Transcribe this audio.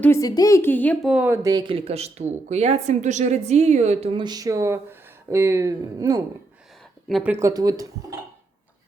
Друзі, деякі є по декілька штук. Я цим дуже радію, тому що, ну, наприклад, от.